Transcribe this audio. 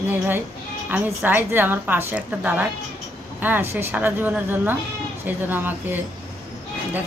নেই ভাই। আমি চাই যে আমার পাশে একটা দাঁড়াক, হ্যাঁ, সে সারা জীবনের জন্য, সেই জন্য আমাকে।